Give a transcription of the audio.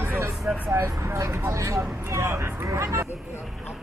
Step size.